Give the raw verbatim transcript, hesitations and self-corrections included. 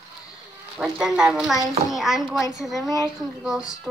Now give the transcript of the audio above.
But then that reminds me, I'm going to the American Girl store.